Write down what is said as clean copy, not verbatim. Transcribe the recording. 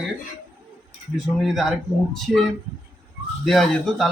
এর সঙ্গে যদি আরেকটু উচ্ছে দেওয়া যেত তাহলে।